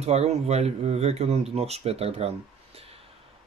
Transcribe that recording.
Warum? Weil wir können noch später dran.